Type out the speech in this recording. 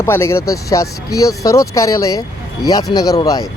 पाहिलं गेलं तर शासकीय सर्वच कार्यालये याच नगर रोड आहेत.